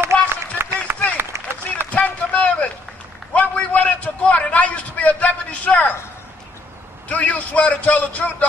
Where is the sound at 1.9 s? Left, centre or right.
Left.